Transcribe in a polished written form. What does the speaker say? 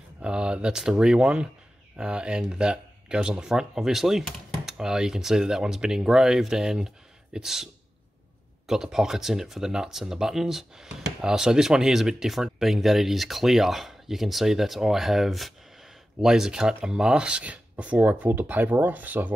That's the rear one, and that goes on the front, obviously. You can see that that one's been engraved and it's got the pockets in it for the nuts and the buttons. So this one here is a bit different, being that it is clear. You can see that I have laser cut a mask before I pulled the paper off. So if